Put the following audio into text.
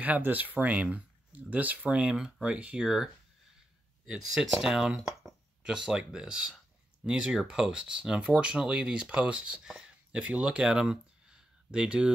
You have this frame. This frame right here, it sits down just like this. And these are your posts. And unfortunately, these posts, if you look at them, they do